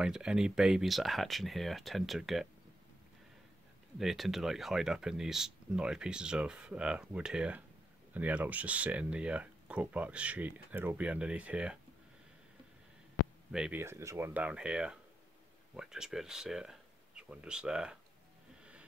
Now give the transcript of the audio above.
Any babies that hatch in here tend to like hide up in these knotted pieces of wood here, and the adults just sit in the cork bark sheet. They'll all be underneath here. Maybe I think there's one down here. Might just be able to see it. There's one just there.